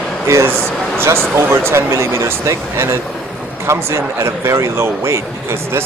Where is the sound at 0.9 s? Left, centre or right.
Right.